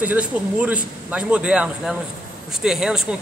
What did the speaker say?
Protegidas por muros mais modernos, né? Os terrenos com